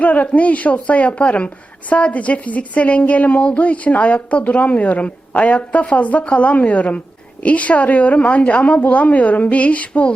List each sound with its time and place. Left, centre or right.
0.0 s a woman's voice: left